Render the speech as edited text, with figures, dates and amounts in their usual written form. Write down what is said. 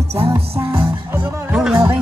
脚下，不要被。